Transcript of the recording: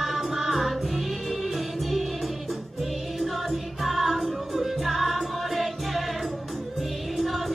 Μαντίνι, μη το.